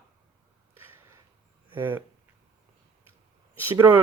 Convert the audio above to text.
11월.